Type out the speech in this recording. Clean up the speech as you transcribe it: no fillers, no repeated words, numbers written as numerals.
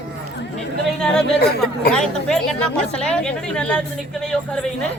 நிக்கவை நேரம் பேர் வைப்பாங்க. இந்த பேருக்கு என்ன குறைச்சல? என்னடி நல்லா இருக்குது நிக்கவே உட்கார வைன்னு.